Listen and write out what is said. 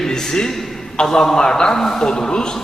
Bizi alanlardan oluruz.